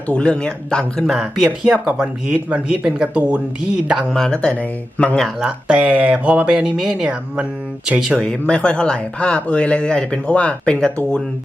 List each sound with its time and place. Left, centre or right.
0.1 s speech: centre
1.0 s speech: centre
1.5 s speech: centre
4.1 s speech: centre
4.4 s speech: left
5.4 s speech: centre
8.4 s speech: centre